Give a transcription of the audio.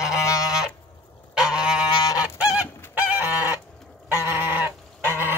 (no speech)